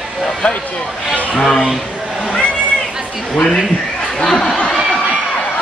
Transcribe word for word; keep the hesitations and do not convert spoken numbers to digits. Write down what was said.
Um, winning.